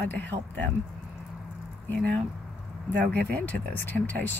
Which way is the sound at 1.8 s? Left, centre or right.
Centre.